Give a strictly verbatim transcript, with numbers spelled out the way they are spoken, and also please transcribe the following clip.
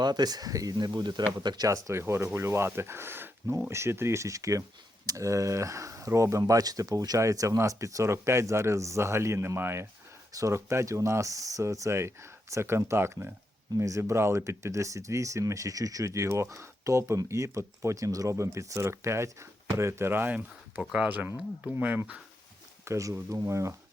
І не буде треба так часто його регулювати. Ну, ще трішечки е, робимо. Бачите, виходить, в нас під сорок п'ять зараз взагалі немає. сорок п'ять у нас е, цей, це контактне. Ми зібрали під п'ятдесят вісім, ми ще чуть-чуть його топимо і пот- потім зробимо під сорок п'ять, притираємо, покажемо. Ну, думаємо, кажу, думаю,